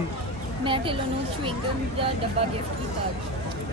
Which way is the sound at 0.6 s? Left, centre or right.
Centre.